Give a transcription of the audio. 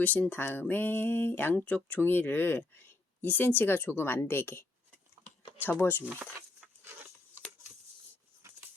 주신 다음에 양쪽 종이를 2cm가 조금 안 되게 접어줍니다.